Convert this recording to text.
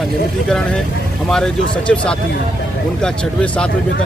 नियमितीकरण है। हमारे जो सचिव साथी हैं उनका छठवें सातवें वेतन।